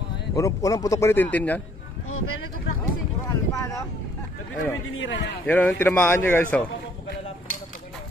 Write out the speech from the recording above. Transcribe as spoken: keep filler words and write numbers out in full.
Unang, unang putok ba ni Tintin yan? Oo, oh, pero nag-practice yun. Ayun. Yan ang tinamaan niya guys, oh.